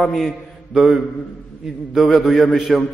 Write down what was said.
Dowiadujemy się.